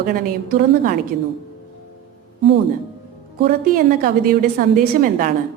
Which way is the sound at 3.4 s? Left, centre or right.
Right.